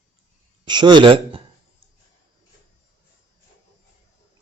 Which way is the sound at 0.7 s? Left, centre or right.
Centre.